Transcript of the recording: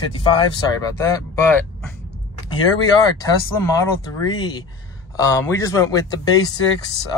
55, sorry about that. But here we are, Tesla Model 3. We just went with the basics.